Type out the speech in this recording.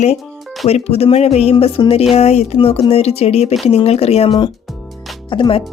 ഒരു പുതുമഴ പെയ്യുമ്പോൾ സുന്ദരിയായി എത്തി നോക്കുന്ന ഒരു ചെടിയെപ്പറ്റി നിങ്ങൾക്കറിയാമോ? അത്.